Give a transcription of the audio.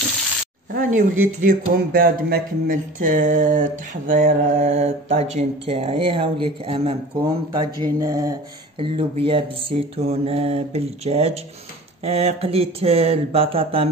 راني وليت لكم بعد ما كملت تحضير الطاجين تاعي. هاوليك امامكم طاجين اللوبيا بالزيتون بالدجاج. قليت البطاطا.